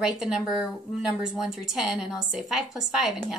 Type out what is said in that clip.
Write the numbers 1 through 10, and I'll say 5 plus 5, and he